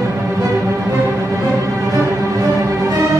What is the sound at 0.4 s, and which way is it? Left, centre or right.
Music, right.